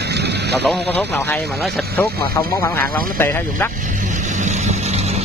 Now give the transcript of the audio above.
Và cũng không có thuốc nào hay mà nó xịt thuốc mà không bón phản hạt đâu, nó tùy theo vùng đất.